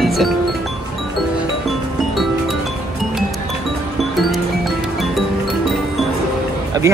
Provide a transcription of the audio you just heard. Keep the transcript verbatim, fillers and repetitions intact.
से। अभी।